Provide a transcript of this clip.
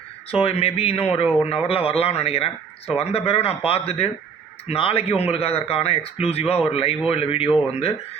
So maybe இன்னும் ஒரு 1 ஹவரில் வரலாம்னு நினைக்கிறேன். ஸோ வந்த பிறகு நான் பார்த்துட்டு நாளைக்கு உங்களுக்கு அதற்கான எக்ஸ்க்ளூசிவாக ஒரு லைவோ இல்லை வீடியோ வந்து.